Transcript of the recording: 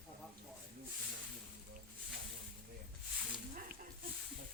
ลูกก็นั่งอยู่ก็นอนโรงแรม.